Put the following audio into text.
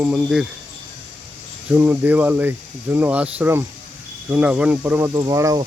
મંદિર, જૂનું દેવાલય, જૂનો આશ્રમ, જૂના વન પર્વતો માળાઓ.